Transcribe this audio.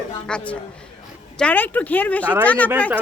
আচ্ছা, যারা একটু ঘের বেশি চান আপনারা।